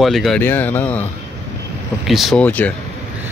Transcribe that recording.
वाली गाड़ियाँ हैं ना, आपकी सोच है।